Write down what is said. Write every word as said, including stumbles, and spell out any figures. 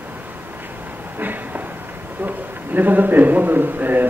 Eu queria fazer uma pergunta. É,